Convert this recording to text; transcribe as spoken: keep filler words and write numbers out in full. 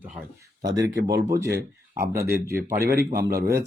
হয়। তাদেরকে বলবো যে আপনাদের যে পারিবারিক মামলা রয়েছে।